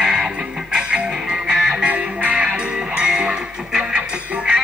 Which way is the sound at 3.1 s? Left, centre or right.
Centre.